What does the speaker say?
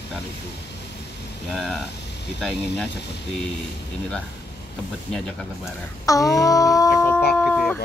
Hektar itu. Ya, kita inginnya seperti inilah Tebetnya Jakarta Barat. Oh. Eco Park gitu ya, Pak.